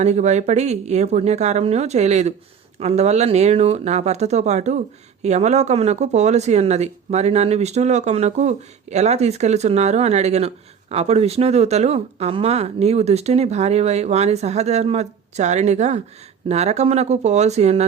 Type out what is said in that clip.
వానికి భయపడి ఏ పుణ్యకార్యమును చేయలేదు. అందువల్ల నేను నా భర్తతో పాటు యమలోకమునకు పోవలసి ఉన్నది. మరి నన్ను విష్ణులోకమునకు ఎలా తీసుకెళ్తున్నారు అని అడిగాను. అప్పుడు విష్ణుదూతలు, అమ్మ, నీవు దుష్టుని భార్యవై వాని సహధర్మచారిణిగా నరకమునకు పోవలసి ఉన్న.